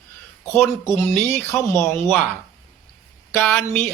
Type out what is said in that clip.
คนกลุ่มนี้เขามองว่าการมี